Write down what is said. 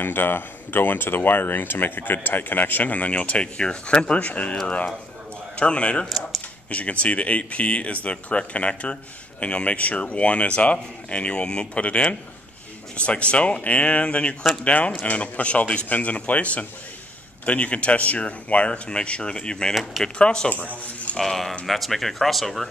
And go into the wiring to make a good tight connection, and then you'll take your crimper or your terminator. As you can see, the 8P is the correct connector, and you'll make sure one is up, and you will put it in just like so, and then you crimp down, and it'll push all these pins into place, and then you can test your wire to make sure that you've made a good crossover. And that's making a crossover.